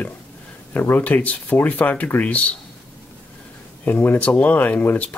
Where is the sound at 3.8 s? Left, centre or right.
Left.